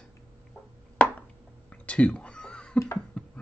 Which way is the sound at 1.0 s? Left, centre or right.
Left.